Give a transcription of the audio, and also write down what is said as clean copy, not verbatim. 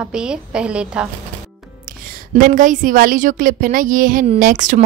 पे ये पहले था। Then guys ये वाली जो क्लिप है ना, ये है नेक्स्ट।